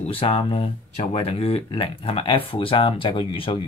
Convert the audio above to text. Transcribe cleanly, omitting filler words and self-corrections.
-3啦，就會等於0，係咪？F-3就係個餘數。